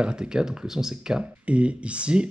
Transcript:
Karateka, donc le son c'est K. Et ici,